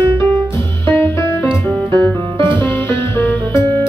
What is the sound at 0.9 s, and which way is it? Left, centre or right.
Music, left.